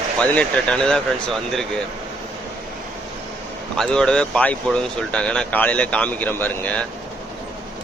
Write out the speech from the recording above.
18 டன்னு தான் ஃப்ரெண்ட்ஸ் வந்திருக்கு. அதோடவே பாய் போடுன்னு சொல்லிட்டாங்க. நான் காலையில் காமிக்கிறேன் பாருங்க.